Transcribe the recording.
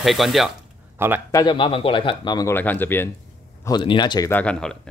可以关掉。好，来，大家麻烦过来看，麻烦过来看这边，或者你拿起来给大家看好了。